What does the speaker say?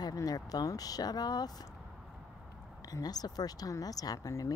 Having their phones shut off. And that's the first time that's happened to me.